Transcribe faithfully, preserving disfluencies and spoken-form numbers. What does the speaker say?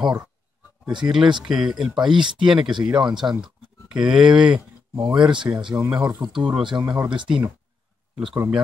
Decirles que el país tiene que seguir avanzando, que debe moverse hacia un mejor futuro, hacia un mejor destino. Los colombianos.